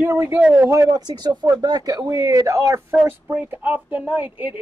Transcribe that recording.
Here we go, Hibox 604 back with our first break of the night. It